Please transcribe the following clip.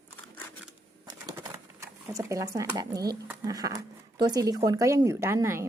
ก็จะเป็นลักษณะแบบนี้นะคะ ตัวซิลิโคนก็ยังอยู่ด้านใน